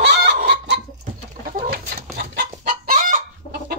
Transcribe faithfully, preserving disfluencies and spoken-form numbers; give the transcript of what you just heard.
(no speech)